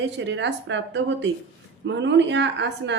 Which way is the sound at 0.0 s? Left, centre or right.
Right.